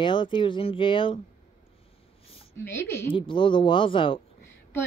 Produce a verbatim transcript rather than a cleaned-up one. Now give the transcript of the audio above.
If he was in jail? Maybe. He'd blow the walls out. But.